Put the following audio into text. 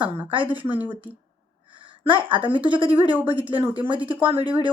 सांग ना, काय दुश्मनी होती? नाही, आता मी तुझे कधी व्हिडिओ बघितले नव्हते. मध्ये ती कॉमेडी व्हिडिओ.